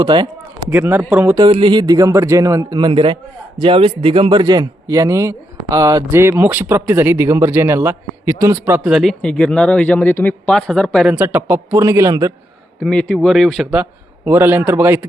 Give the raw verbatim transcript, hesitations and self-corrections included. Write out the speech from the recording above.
होत आहे. गिरनार पर्वतावरील ही दिगंबर जैन मन- मंदिर आहे. ज्यावेळेस दिगंबर जैन यांनी अ, जे मोक्षप्राप्ती झाली दिगंबर जैन यांना इथूनच प्राप्त झाली. हे गिरनार ह्याच्यामध्ये तुम्ही पाच हजार पायऱ्यांचा टप्पा पूर्ण केल्यानंतर तुम्ही इथे वर येऊ शकता. वर आल्यानंतर बघा इथे.